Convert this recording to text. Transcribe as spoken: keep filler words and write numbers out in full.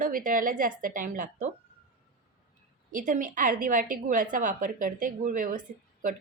वितळायला जास्त टाईम लागतो. इथं मी अर्धी वाटी गुळाचा वापर करते. गूळ व्यवस्थित कट.